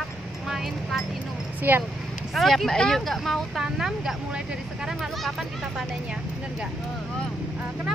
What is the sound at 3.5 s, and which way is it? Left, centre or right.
Speech, centre.